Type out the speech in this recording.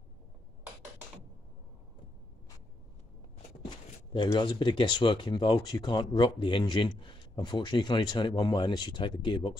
There we are, there's a bit of guesswork involved. You can't rock the engine. Unfortunately, you can only turn it one way unless you take the gearbox.